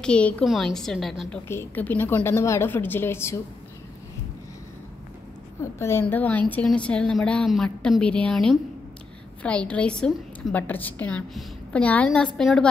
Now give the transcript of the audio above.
കേക്കും വാങ്ങിച്ചിട്ടുണ്ടായിരുന്നു കേട്ടോ. കേക്ക് പിന്നെ കൊണ്ടുവന്ന് പാടെ ഫ്രിഡ്ജിൽ വെച്ചു. അപ്പോൾ അതെന്താ വാങ്ങിച്ചതെന്ന് വെച്ചാൽ നമ്മുടെ മട്ടൻ ബിരിയാണിയും ഫ്രൈഡ് റൈസും ബട്ടർ ചിക്കനുമാണ്. അപ്പോൾ ഞാൻ ഹസ്ബൻഡിനോട്.